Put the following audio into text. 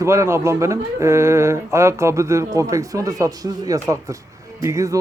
İtibaren ablam benim ayakkabıdır, konfeksiyondur satışınız yasaktır. Bilginiz.